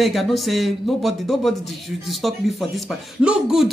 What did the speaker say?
I know say nobody should disturb me for this part. Look good.